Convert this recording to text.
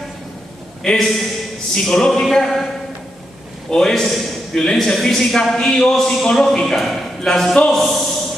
es psicológica o es violencia física y o psicológica. Las dos.